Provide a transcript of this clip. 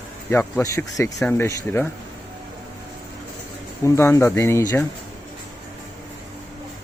Yaklaşık 85 lira. Bundan da deneyeceğim.